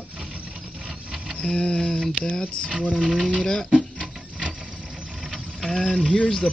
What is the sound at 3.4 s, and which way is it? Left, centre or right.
Speech, centre.